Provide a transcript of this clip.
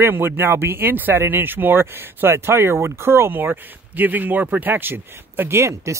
Rim would now be inset an inch more, so that tire would curl more, giving more protection. Again, this